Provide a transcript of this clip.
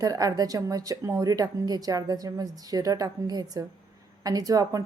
तर अर्धा चम्मच मोहरी टाकून घ्यायची, अर्धा चम्मच जिरं टाकून घ्यायचं आणि जो आपण